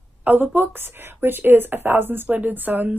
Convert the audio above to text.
other books, which is A Thousand Splendid Suns.